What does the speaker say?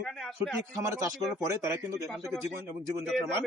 শুটকি খামারে চাষ করার পরে তারা কিন্তু এখান থেকে জীবন এবং জীবনযাত্রার মান।